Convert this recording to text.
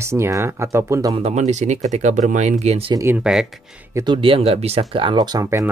S-nya, ataupun teman-teman di sini ketika bermain Genshin Impact itu dia nggak bisa ke unlock sampai